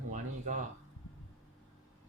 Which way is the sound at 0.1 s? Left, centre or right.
Right.